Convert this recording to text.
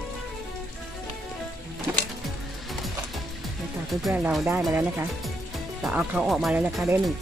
นี่ค่ะเพื่อนๆเราได้มาแล้วนะคะ เราเอาเขาออกมาแล้วนะคะได้หนึ่ง